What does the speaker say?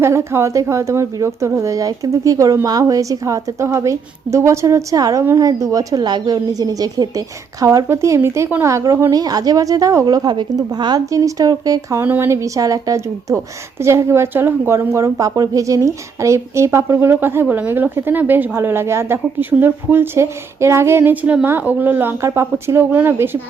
বেলা খাওয়াতে খাওয়াতে আমার বিরক্ত হতে যায়, কিন্তু কী করবো, মা হয়েছি, খাওয়াতে তো হবেই। 2 বছর হচ্ছে, আরও মনে হয় 2 বছর লাগবে ওর নিজে নিজে খেতে। খাওয়ার প্রতি এমনিতেই কোনো আগ্রহ নেই, আজে বাজে দাও ওগুলো খাবে, কিন্তু ভাত জিনিসটা ওকে খাওয়ানো মানে বিশাল একটা যুদ্ধ। তো যাই হোক, এবার চলো গরম গরম পাঁপড় ভেজে নিই। আর এই পাঁপড়গুলোর কথাই বললাম, এগুলো খেতে না বেশ ভালো লাগে। আর দেখো কি সুন্দর ফুলছে। এর আগে এনেছিল মা, ওগুলো লঙ্কার পাঁপড় ছিল, ওগুলো না বেশি।